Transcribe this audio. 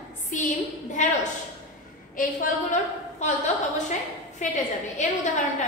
সিম, ঢেঁড়স, এই ফলগুলোর ফলত্বক অবশ্যই ফেটে যাবে। এর উদাহরণটা।